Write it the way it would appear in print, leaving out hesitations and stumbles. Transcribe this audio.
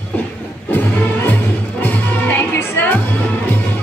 Thank you, sir.